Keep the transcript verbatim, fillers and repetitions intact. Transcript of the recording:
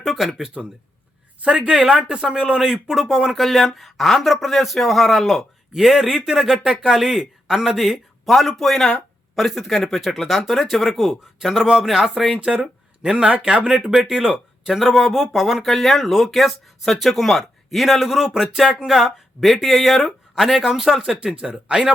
కనిపిస్తుంది. సరిగ్గా ఇలాంటి సమయంలోనే ఇప్పుడు పవన్ కళ్యాణ్ ఆంధ్రప్రదేశ్ వ్యవహారాల్లో ఏ రీతిన గట్టెక్కాలి అన్నది పాలుపోయిన పరిస్థితి కనిపించట్లేదు. దాంతోనే చివరకు చంద్రబాబుని ఆశ్రయించారు. నిన్న కేబినెట్ భేటీలో చంద్రబాబు, పవన్ కళ్యాణ్, లోకేష్, సత్యకుమార్ ఈ నలుగురు ప్రత్యేకంగా భేటీ అయ్యారు. అనేక అంశాలు చర్చించారు. అయినా.